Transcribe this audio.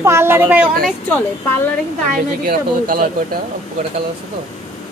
পার্লারে ভাই অনেক চলে, পার্লারে কিন্তু আই ম্যাজিকটা কালার কয়টা, অল্প কয়টা কালার আছে তো?